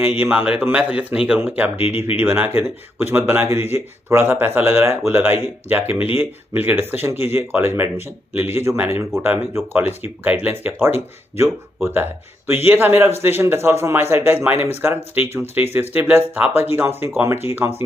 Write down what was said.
ये मांग रहे हैं, तो मैं सजेस्ट नहीं करूंगा कि आप डीडी फीडी बना के दें, कुछ मत बना के दीजिए। थोड़ा सा पैसा लग रहा है वो लगाइए, जाके मिलिए, मिलकर डिस्कशन कीजिए, कॉलेज में एडमिशन ले लीजिए जो मैनेजमेंट कोटा में जो कॉलेज की गाइडलाइंस के अकॉर्डिंग जो होता है। तो ये था मेरा विश्लेषण। That's all from my side guys. My name is Karan. Stay tuned, stay safe, stay blessed. Thapar की काउंसलिंग, कॉमेड की काउंसलिंग।